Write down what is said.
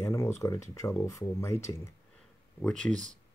Animals got into trouble for mating, which is